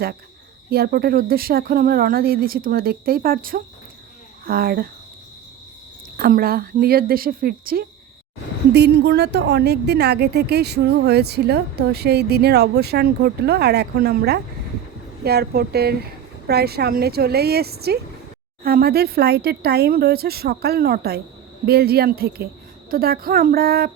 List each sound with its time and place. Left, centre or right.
0.7 s a woman's voice: right
6.1 s a woman's voice: right